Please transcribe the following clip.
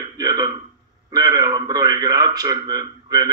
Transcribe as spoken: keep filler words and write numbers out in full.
Jedan nerealan broj igrača gde, gde.